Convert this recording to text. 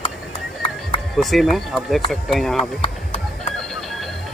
खुशी में आप देख सकते हैं यहाँ भी।